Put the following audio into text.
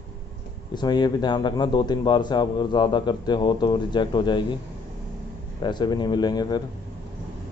इसमें ये भी ध्यान रखना, 2-3 बार से आप अगर ज़्यादा करते हो तो रिजेक्ट हो जाएगी, पैसे भी नहीं मिलेंगे फिर।